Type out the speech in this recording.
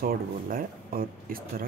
Short बोलना है और इस तरह।